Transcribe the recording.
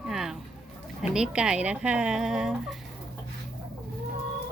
อ้าว อันนี้ไก่นะคะ